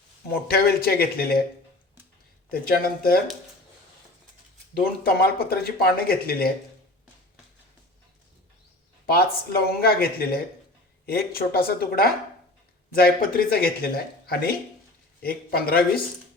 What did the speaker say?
मोठ्या वेलच्या घेतलेल्या आहेत. त्याच्यानंतर 2 तमालपत्राची पानं घेतलेली आहेत, 5 लवंगा घेतलेल्या आहेत, एक छोटासा तुकडा जायपत्रीचा घेतलेला आहे आणि एक 15-20.